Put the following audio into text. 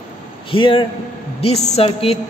Here this circuit